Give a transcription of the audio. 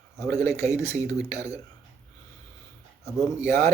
அவர்களை கைது செய்து விட்டார்கள். அப்போ யார்?